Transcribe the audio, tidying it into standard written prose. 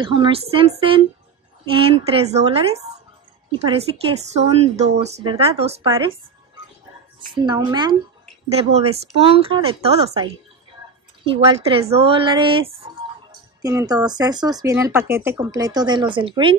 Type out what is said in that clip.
Homer Simpson en $3. Y parece que son dos, ¿verdad? Dos pares. Snowman, de Bob Esponja, de todos ahí. Igual $3. Tienen todos esos. Viene el paquete completo de los del Grinch.